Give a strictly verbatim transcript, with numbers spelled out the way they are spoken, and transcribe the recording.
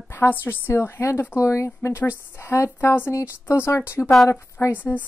Pastor Seal, Hand of Glory, Mentor's Head, thousand each. Those aren't too bad of prices.